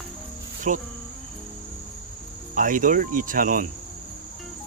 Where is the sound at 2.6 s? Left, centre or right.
Right.